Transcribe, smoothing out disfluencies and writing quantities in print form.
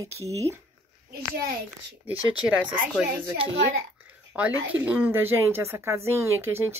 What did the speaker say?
Aqui. Gente. Deixa eu tirar essas coisas aqui. Agora... Olha que linda, gente, essa casinha que a gente